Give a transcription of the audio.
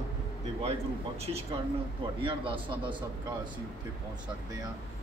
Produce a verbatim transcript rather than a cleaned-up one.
تے واہگرو بخشش کرن، تہاڈیاں ارداساں دا صدقہ اسیں اوتھے پہنچ سکدے ہاں۔